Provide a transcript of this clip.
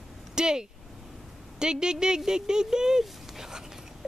Dig! Dig, dig, dig, dig, dig, dig!